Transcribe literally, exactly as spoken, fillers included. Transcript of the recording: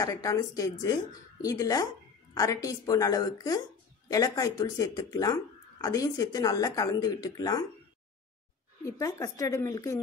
கரெக்டான ஸ்டேஜு. இதில் அரை டீஸ்பூன் அளவுக்கு ஏலக்காய் தூள் சேர்த்துக்கலாம். அதையும் சேர்த்து நல்லா கலந்து விட்டுக்கலாம். இப்போ கஸ்டர்டு மில்க்கு.